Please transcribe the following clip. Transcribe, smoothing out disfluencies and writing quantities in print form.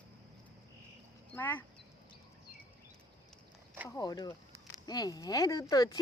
มา โอ้โห ดู แหมดูตูด